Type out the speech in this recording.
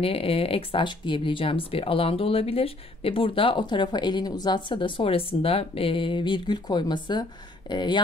Ex aşk diyebileceğimiz bir alanda olabilir ve burada o tarafa elini uzatsa da sonrasında virgül koyması.